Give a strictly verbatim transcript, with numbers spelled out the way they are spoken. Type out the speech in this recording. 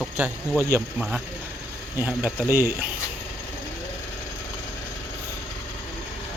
ตกใจนึกว่าเหยียบหมา นี่ฮะแบตเตอรี่